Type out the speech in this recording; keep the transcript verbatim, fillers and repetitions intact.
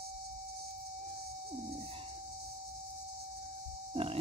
Yeah.